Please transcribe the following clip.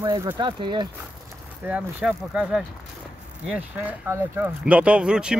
Mojego taty jest, to ja bym chciał pokazać jeszcze, ale to... No to wrócimy.